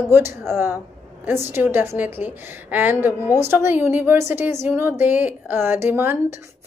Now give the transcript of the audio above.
Good institute definitely. And most of the universities, they demand